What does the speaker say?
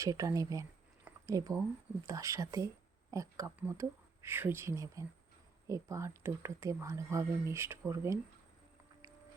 সেটা নেবেন এবং তার সাথে 1 কাপ মতো সুজি নেবেন। এবার দুটোতে ভালোভাবে মিক্সড করবেন।